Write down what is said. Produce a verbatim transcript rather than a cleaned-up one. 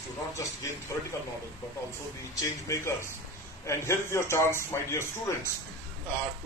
To not just gain theoretical knowledge, but also be change makers. And here is your chance, my dear students, uh, to